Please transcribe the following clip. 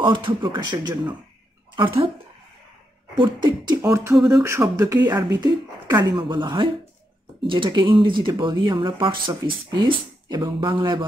অর্থ প্রকাশের জন্য। অর্থাৎ প্রত্যেকটি অর্থবোধক শব্দকেই আরবিতে কালিমা বলা হয়, যেটাকে ইংরেজিতে বলি আমরা parts of speech এবং বাংলায়।